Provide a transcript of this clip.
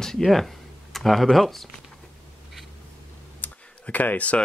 Yeah, I hope it helps. Okay, so